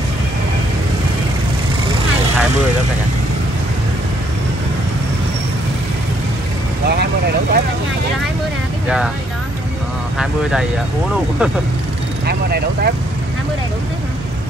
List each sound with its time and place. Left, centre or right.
6.9 s vehicle: right
8.8 s speech: centre
12.3 s speech: right